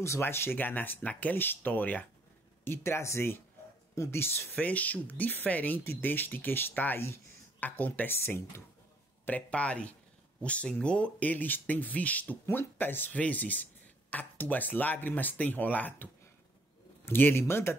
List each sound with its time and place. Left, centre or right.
0.0 s speech: left
2.6 s a man's voice: left
4.6 s speech: left
9.2 s a man's voice: left